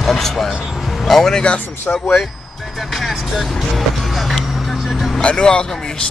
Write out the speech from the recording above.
I'm just playing. I went and got some Subway. I knew I was going to be